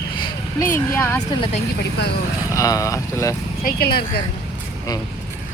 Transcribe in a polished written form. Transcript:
பிள்ளைங்க எங்கேயா ஹாஸ்டலில் தங்கி படிப்பாங்க. ஹாஸ்டலில். சைக்கிள்லாம் இருக்காருங்க. ம்.